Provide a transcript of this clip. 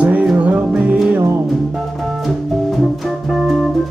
Say you'll help me on.